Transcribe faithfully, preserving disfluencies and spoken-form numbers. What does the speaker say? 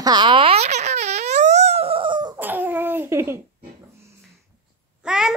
Mom.